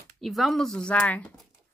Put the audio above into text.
E vamos usar